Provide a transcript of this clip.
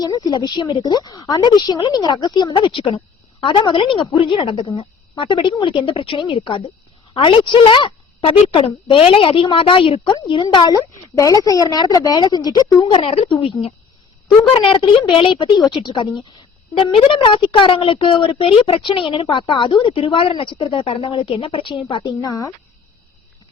சில விஷயம் இருக்குது. அந்த விஷயங்களை நீங்க ரகசியம் தான் வச்சுக்கணும். அதை முதல்ல நீங்க புரிஞ்சு நடந்துக்குங்க. மத்தபடிக்கு உங்களுக்கு எந்த பிரச்சனையும் இருக்காது. அலைச்சலை தவிர்க்கணும். வேலை அதிகமாக தான் இருக்கும். இருந்தாலும் வேலை செய்யற நேரத்துல வேலை செஞ்சுட்டு தூங்குற நேரத்துல தூங்கிக்குங்க. தூங்குற நேரத்திலையும் வேலையை பத்தி யோசிச்சுட்டு இருக்காதீங்க. இந்த மிதுனம் ராசிக்காரங்களுக்கு ஒரு பெரிய பிரச்சனை என்னன்னு பார்த்தா, அதுவும் இந்த திருவாதிரை நட்சத்திரத்துல பிறந்தவங்களுக்கு என்ன பிரச்சனைன்னு பாத்தீங்கன்னா,